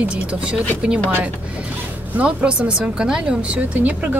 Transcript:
Сидит, он все это понимает. Но просто на своем канале он все это не проговаривает.